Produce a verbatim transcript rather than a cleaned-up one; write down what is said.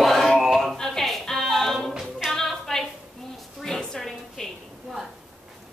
Okay, um, count off by three, starting with Katie. One.